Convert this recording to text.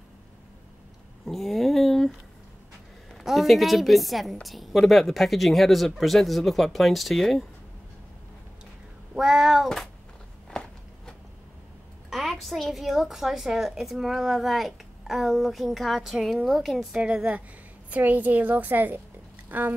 Yeah. Or you think it's a bit 17. What about the packaging? How does it present? Does it look like planes to you? Well, actually, if you look closer, it's more of like a looking cartoon look instead of the 3D looks as.